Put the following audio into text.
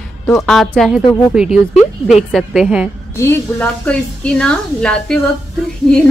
तो आप चाहे तो वो वीडियोस भी देख सकते हैं। ये गुलाब का इसकी ना लाते वक्त ये।